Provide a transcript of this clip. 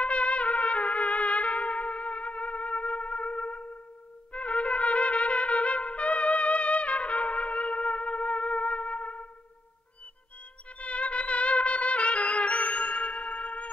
(no speech)